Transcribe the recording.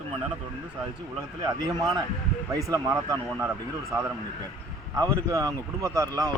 மணி நேரம் தொடர்ந்து சாதிச்சு உலகத்திலே அதிகமான வயசில் மாரத்தான் ஓடினார் அப்படிங்கிற ஒரு சாதனை பண்ணியிருக்காரு. அவருக்கு அவங்க குடும்பத்தாரெல்லாம்.